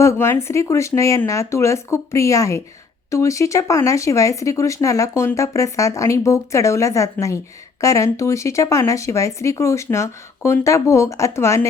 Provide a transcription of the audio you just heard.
भगवान श्रीकृष्ण यांना तुळस खूप प्रिय आहे. तुळशीच्या पानाशिवाय श्रीकृष्णाला कोणता प्रसाद आणि भोग चढवला जात नाही, कारण तुळशीच्या पानाशिवाय श्रीकृष्ण कोणता भोग अथवा.